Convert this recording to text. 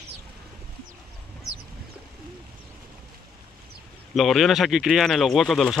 Los gorriones aquí crían en los huecos de los